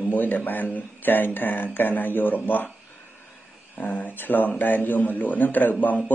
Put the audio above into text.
មួយដែលបានចែងថាកាលណាយករបស់ឆ្លងដែនយកមកលក់ហ្នឹងត្រូវបង់។